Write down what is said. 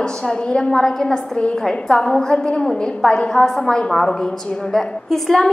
ശരീരം മറയ്ക്കുന്ന സ്ത്രീകൾ സമൂഹത്തിന് മുന്നിൽ പരിഹാസമായി മാറുകയും ചെയ്യുന്നുണ്ട്. ഇസ്ലാമിക